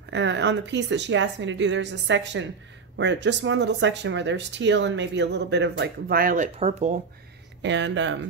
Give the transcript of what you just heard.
On the piece that she asked me to do, there's a section where, just one little section where there's teal and maybe a little bit of like violet purple. And